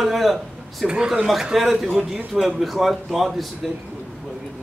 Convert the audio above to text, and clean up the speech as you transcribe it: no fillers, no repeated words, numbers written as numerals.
ספרות על מחתרת יהודית ובכלל תנועה דיסידנטית.